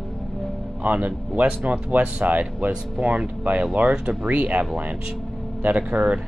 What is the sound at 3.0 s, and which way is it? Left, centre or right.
Speech, right.